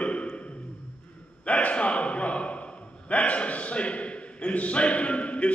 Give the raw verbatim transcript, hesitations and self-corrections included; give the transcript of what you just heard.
That's not of God. That's of Satan. And Satan is